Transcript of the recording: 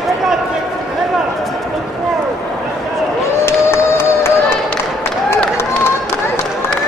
Head up, Dixon, head up. Look forward.